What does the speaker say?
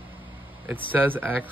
It says X.